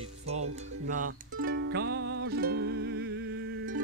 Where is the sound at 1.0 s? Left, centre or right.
Right.